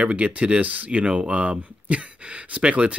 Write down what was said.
Ever get to this, speculative.